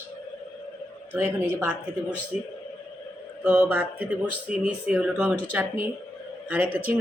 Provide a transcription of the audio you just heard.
তো এখন এই যে ভাত খেতে বসছি। তো ভাত খেতে বসছি, নিচে হলো টমেটো চাটনি আর একটা চিংড়ি।